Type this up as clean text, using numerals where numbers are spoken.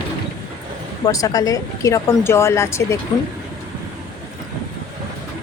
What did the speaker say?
বর্ষাকালে কীরকম জল আছে দেখুন।